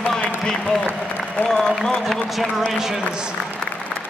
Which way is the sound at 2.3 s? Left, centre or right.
Centre.